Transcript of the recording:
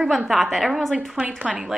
Everyone thought that. Everyone was like 2020,